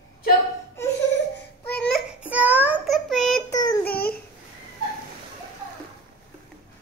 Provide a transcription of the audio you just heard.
చెప్పు. సోకు పెడుతుంది.